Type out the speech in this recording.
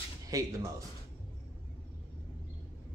Hate the most.